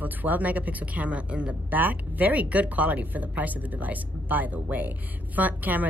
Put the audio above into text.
12 megapixel camera in the back. Very good quality for the price of the device, by the way. Front camera.